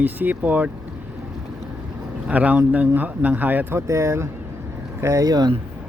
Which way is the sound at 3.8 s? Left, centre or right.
Right.